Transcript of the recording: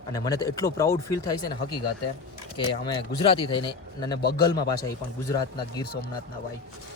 અને મને તો એટલો પ્રાઉડ ફીલ થાય છે ને હકીકતે કે અમે ગુજરાતી થઈને અને બગલમાં પાછા એ પણ ગુજરાતના ગીર સોમનાથના ભાઈ.